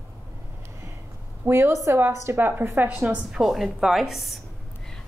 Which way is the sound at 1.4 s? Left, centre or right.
Right.